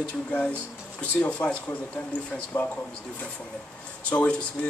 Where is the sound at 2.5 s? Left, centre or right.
Left.